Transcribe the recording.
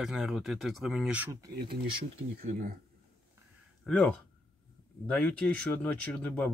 Так, народ, это кроме не шутки, это не шутки ни хрена. Лех, даю тебе еще одну очередную бабу.